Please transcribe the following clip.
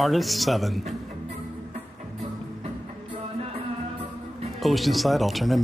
Artist 7. Oceanside Alternate.